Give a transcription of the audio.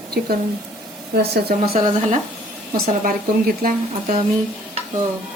Chicken रस्स्याचा मसाला झाला, मसाला बारीक करून घेतला. आता मी